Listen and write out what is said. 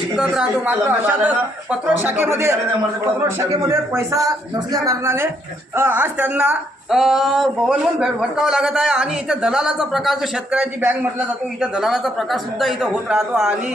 करत राहतो. मात्र अशातच पथरोड शाखेमध्ये पैसा नसल्या कारणाने आज त्यांना भवनवन भटकावं लागत आहे आणि इथे दलालाचा प्रकार, जो शेतकऱ्यांची बँक म्हटला जातो, इथे दलालाचा प्रकार सुद्धा इथं होत राहतो आणि.